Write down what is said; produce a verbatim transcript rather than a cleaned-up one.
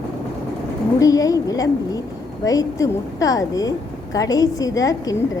முடியை விளம்பி வைத்து முட்டாது கடைசிதற் கின்ற.